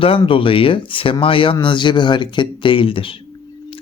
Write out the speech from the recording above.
Bundan dolayı sema yalnızca bir hareket değildir.